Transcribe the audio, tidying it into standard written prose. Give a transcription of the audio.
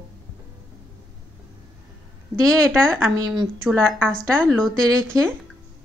দিয়ে এটা আমি চুলার আঁচটা লোতে রেখে।